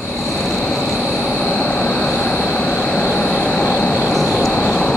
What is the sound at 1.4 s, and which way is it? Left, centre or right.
Vehicle, centre.